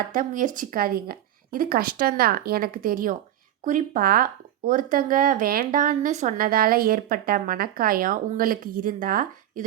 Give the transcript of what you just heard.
முயற்சிக்காதீங்க. இது கஷ்டம்தான், எனக்கு தெரியும். குறிப்பாக ஒருத்தங்க வேண்டான்னு சொன்னதால் ஏற்பட்ட மனக்காயம் உங்களுக்கு இருந்தால் இது.